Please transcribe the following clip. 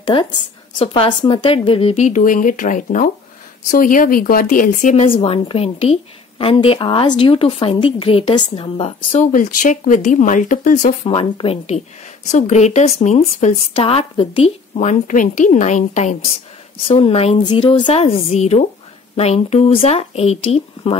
Methods. So first method we will be doing it right now. So here we got the LCM as 120 and they asked you to find the greatest number. So we'll check with the multiples of 120. So greatest means we'll start with the 129 times. So 9 zeros are 0, 9 twos are 18,